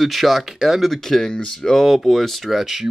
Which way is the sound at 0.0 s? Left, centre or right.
Centre.